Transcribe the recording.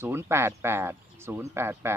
088 088